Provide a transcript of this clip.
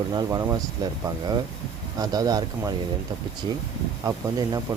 ஒரு நாள் வனவாசத்தில் இருப்பாங்க. அதாவது அரக்க மாளிகையிலேருந்து தப்பிச்சு. அப்போ வந்து என்ன.